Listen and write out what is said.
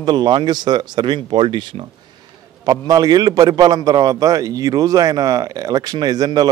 The longest serving politician. 14 ఏళ్ళు పరిపాలన తర్వాత ఈరోజు ఆయన ఎలక్షన్ ఎజెండాలో.